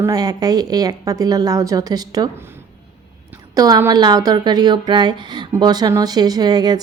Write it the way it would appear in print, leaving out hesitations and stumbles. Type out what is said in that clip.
একাই এই এক পাতিলা লাউ যথেষ্ট। তো আমার লাউ তরকারিও প্রায় বসানো শেষ হয়ে গেছে।